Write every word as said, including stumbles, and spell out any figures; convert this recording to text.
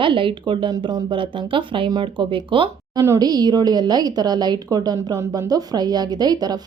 Light golden brown ಬರೋ ತನಕ fry ಮಾಡ್ಕೋಬೇಕು. ನೋಡಿ, ಈರುಳ್ಳಿ ಎಲ್ಲ ಈ ಥರ light golden brown ಬಂದು ಫ್ರೈ ಆಗಿದೆ. ಈ ಥರ.